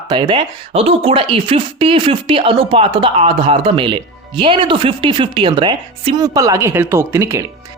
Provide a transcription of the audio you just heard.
ಇದೆ. ಅದು ಕೂಡ ಈ 50-50 ಅನುಪಾತದ ಆಧಾರದ ಮೇಲೆ. ಏನಿದು 50-50 ಅಂದ್ರೆ ಸಿಂಪಲ್ ಆಗಿ ಹೇಳ್ತಾ ಹೋಗ್ತೀನಿ ಕೇಳಿ.